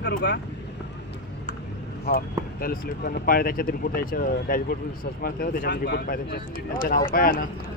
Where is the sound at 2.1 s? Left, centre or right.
Left.